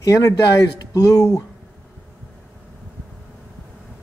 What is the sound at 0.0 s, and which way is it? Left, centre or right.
Speech, left.